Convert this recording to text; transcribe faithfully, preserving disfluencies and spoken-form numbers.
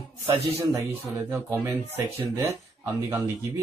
Suggestion thakise koile toh comment section te apni khan likhibi.